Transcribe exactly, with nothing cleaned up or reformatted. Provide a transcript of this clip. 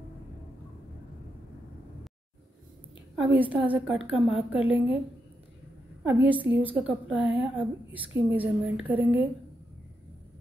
अब इस तरह से कट का मार्क कर लेंगे। अब ये स्लीव्स का कपड़ा है, अब इसकी मेज़रमेंट करेंगे।